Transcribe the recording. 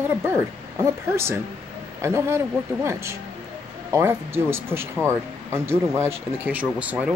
Not a bird. I'm a person. I know how to work the latch. All I have to do is push hard, undo the latch, and the case drawer will slide open.